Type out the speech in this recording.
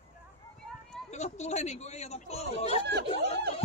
Kato, tulee niinku ei ota palloa.